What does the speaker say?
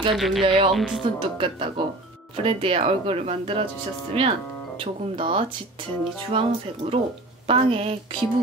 놀려요. 엄지손 똑같다고. 브레드의 얼굴을 만들어주셨으면 조금 더 짙은 이 주황색으로 빵의 귀.